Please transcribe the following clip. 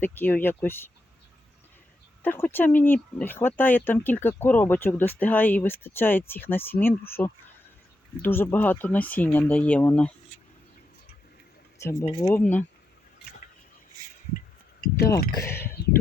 Такі якось. Та хоча мені хватає там кілька коробочок, достигає і вистачає цих насінин, що дуже багато насіння дає вона. Ця бавовна. Так.